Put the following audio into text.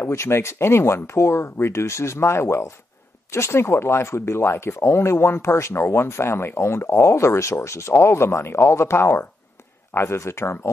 Which makes anyone poor reduces my wealth. Just think what life would be like if only one person or one family owned all the resources, all the money, all the power. Either the term